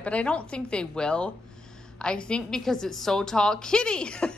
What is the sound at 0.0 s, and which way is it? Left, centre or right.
A woman's voice, centre.